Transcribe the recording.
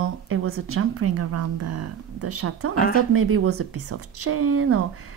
It was a jump ring around the chaton. I thought maybe it was a piece of chain or.